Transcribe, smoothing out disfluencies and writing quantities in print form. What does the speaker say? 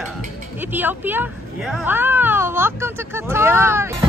Ethiopia? Yeah. Wow, welcome to Qatar.